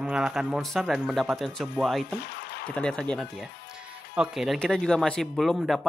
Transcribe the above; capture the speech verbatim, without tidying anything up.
Mengalahkan monster dan mendapatkan sebuah item. Kita lihat saja nanti ya. Oke, dan kita juga masih belum dapat.